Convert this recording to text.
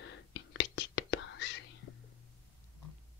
Une petite pincée.